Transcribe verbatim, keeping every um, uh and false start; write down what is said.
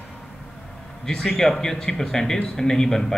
जिससे कि आपकी अच्छी परसेंटेज नहीं बन पाए।